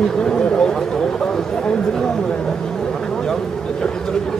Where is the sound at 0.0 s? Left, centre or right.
Centre.